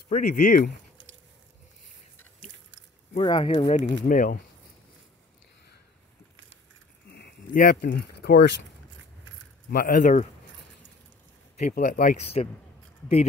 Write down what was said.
Pretty view. We're out here in Reddings Mill. Yep, and of course, my other people that likes to beat